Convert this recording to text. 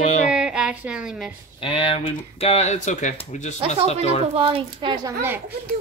Accidentally missed. And we got it's okay. We just messed up the order. Let's open up Evolving Skies on next.